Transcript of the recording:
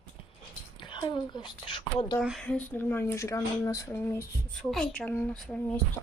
Kochani, jest szkoda. Jest normalnie żyrandol na swoim miejscu, są ściany na swoim miejscu.